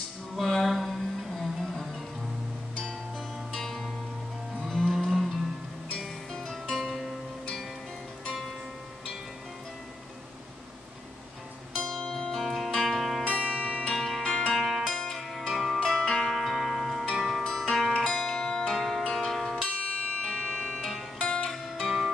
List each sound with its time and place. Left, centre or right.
0.4 s a sound: centre
3.5 s music: centre
6.5 s music: centre
11.9 s music: centre
13.2 s music: centre
13.9 s music: centre
14.2 s music: centre
14.6 s music: centre
15.0 s music: centre
17.4 s music: centre
19.1 s zither: centre
19.7 s music: left
21.8 s music: centre